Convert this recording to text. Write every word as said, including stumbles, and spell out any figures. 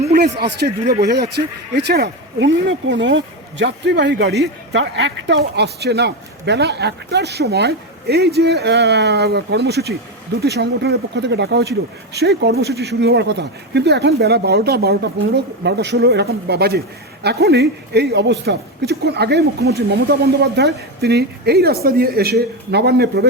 Ambulance আসছে দূরে বোঝা যাচ্ছে, এছাড়া অন্য কোনো যাত্রীবাহী গাড়ি তার একটাও আসছে না। বেলা একটার সময় এই যে কর্মসূচি দুটি সংগঠনের পক্ষ থেকে ডাকা হয়েছিল, সেই কর্মসূচি শুরু হওয়ার কথা, কিন্তু এখন বেলা বারোটা, বারোটা পনেরো, বারোটা ষোলো এরকম বাজে, এখনই এই অবস্থা। কিছুক্ষণ আগেই মুখ্যমন্ত্রী মমতা বন্দ্যোপাধ্যায় তিনি এই রাস্তা দিয়ে এসে নবান্নে প্রবেশ।